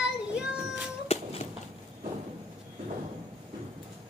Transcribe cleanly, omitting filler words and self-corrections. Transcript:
U.